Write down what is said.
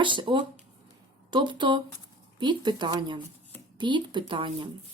О, тобто під питанням. Під питанням.